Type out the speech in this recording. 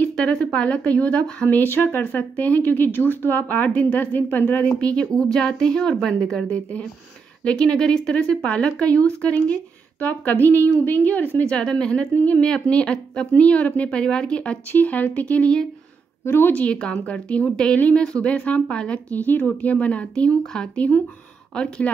इस तरह से पालक का यूज़ आप हमेशा कर सकते हैं, क्योंकि जूस तो आप 8 दिन 10 दिन 15 दिन पी के ऊब जाते हैं और बंद कर देते हैं, लेकिन अगर इस तरह से पालक का यूज़ करेंगे तो आप कभी नहीं ऊबेंगे और इसमें ज़्यादा मेहनत नहीं है। मैं अपनी और अपने परिवार की अच्छी हेल्थ के लिए रोज़ ये काम करती हूँ। डेली मैं सुबह शाम पालक की ही रोटियाँ बनाती हूँ, खाती हूँ और खिला।